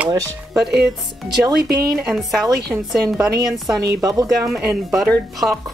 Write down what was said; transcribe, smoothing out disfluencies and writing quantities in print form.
But it's Jelly Bean and Sally Henson, Bunny and Sunny, Bubblegum and Buttered Popcorn.